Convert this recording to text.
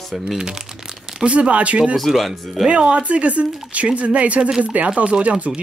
神秘。不是吧？裙子都不是软质的。没有啊，这个是裙子内衬，这个是等下到时候这样组进。